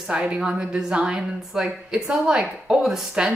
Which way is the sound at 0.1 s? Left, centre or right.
Right.